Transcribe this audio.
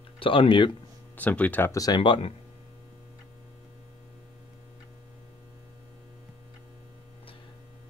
To unmute, simply tap the same button.